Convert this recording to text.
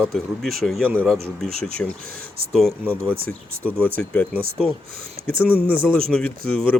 Грубіше. Я не раджу більше, ніж 100 на 20, 125 на 100. І це незалежно від.